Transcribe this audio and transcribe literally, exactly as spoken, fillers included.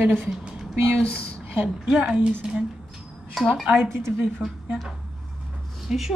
We use hand. Yeah, I use hand. Sure? I did before. Yeah. You sure?